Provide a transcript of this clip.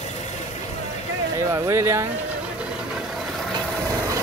Ahí va William.